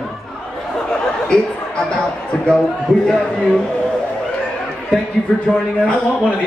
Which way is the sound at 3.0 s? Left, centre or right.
Centre.